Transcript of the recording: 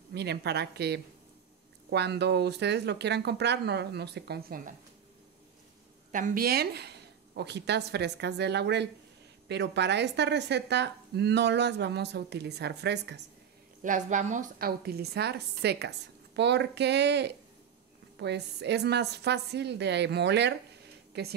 Miren, para que cuando ustedes lo quieran comprar no se confundan. También hojitas frescas de laurel, pero para esta receta no las vamos a utilizar frescas, las vamos a utilizar secas, porque pues es más fácil de moler que si